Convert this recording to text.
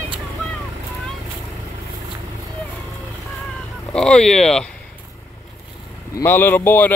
Oh yeah. My little boy.